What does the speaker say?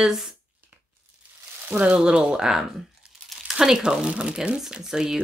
Is one of the little honeycomb pumpkins. So you